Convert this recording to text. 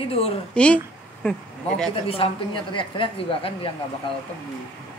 Tidur. Ih. Mau kita di sampingnya teriak-teriak juga kan dia nggak bakal pergi.